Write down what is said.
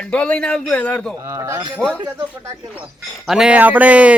ઘંટો લઈને આવજો એલાર તો. અને આપણે.